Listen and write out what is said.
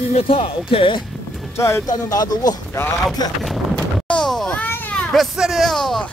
12m, 오케이. 자, 일단은 놔두고. 야, 오케이. 몇 살이에요?